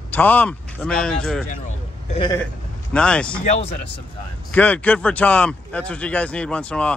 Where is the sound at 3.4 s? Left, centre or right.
Left.